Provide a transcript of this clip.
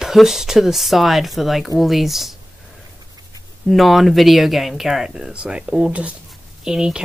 pushed to the side for like all these non-video game characters, like, or just any.